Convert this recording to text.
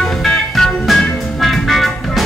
(no speech)